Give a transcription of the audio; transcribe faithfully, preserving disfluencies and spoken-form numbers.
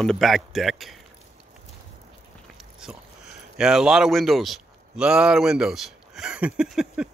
On the back deck. So, yeah, a lot of windows. A lot of windows.